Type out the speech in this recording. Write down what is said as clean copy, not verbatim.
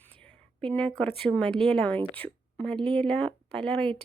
പിന്നെ കുറച്ച് മല്ലിയില വാങ്ങിച്ചു. മല്ലിയില പല റേറ്റ്.